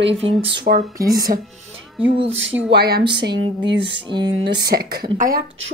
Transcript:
Cravings for pizza. You will see why I'm saying this in a second. I